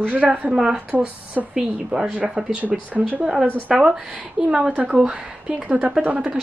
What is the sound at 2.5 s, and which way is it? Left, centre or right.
Speech, right.